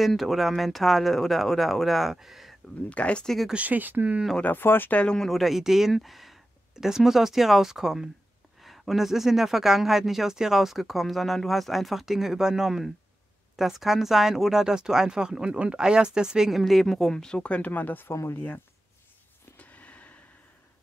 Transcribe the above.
Oder mentale oder geistige Geschichten oder Vorstellungen oder Ideen. Das muss aus dir rauskommen. Und das ist in der Vergangenheit nicht aus dir rausgekommen, sondern du hast einfach Dinge übernommen. Das kann sein, oder dass du einfach und eierst deswegen im Leben rum. So könnte man das formulieren.